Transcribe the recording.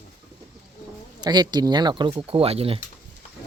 จักเฮ็ดกินหยังดอก กะลุกคุกคั่วอยู่นี่